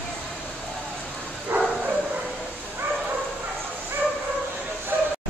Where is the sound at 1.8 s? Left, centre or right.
Right.